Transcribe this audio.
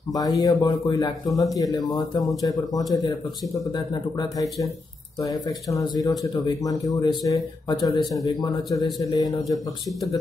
બાહ્ય બળ કોઈ લાગતું નથી, એટલે મહત્તમ ઊંચાઈ પર પહોંચે ત્યારે પ્રક્ષિપ્ત પદાર્થના ટુકડા થાય છે. તો F external 0 છે, તો વેગમાન કેવું રહેશે? અચળ રહેશે. વેગમાન અચળ રહેશે એટલે એનો જે પ્રક્ષિપ્ત